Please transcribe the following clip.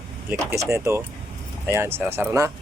Leak test na ito. Ayan, sara-sara na.